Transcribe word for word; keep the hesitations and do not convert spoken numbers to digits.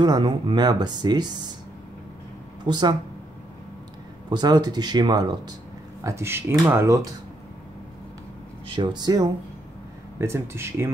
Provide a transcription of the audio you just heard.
לנו מהבסיס פרוסה. הפרוסה הזאת היא תשעים מעלות. ה-תשעים מעלות שהוציאו, בעצם תשעים.